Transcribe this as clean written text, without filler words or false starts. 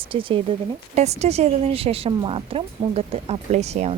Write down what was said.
Test ചെയ്തതിന് ശേഷം മാത്രം മുഖത്ത് അപ്ലൈ ചെയ്യാവുന്നതാണ്.